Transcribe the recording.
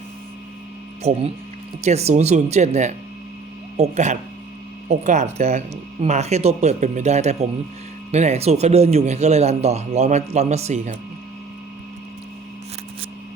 ผม 7007 เนี่ย โอกาสจะมาแค่ตัวเปิดเป็นไม่ได้ แต่ผมไหนๆสูตรเขาเดินอยู่ไงก็เลย run ต่อ100มา100มา4ครับ